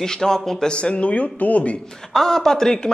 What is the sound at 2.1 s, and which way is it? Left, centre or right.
Speech, centre.